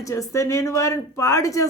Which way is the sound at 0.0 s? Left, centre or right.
Centre.